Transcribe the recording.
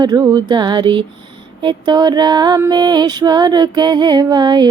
ડમરુધારી, એ તો રામેશ્વર કહેવાય.